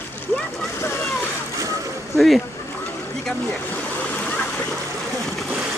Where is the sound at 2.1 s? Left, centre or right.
Centre.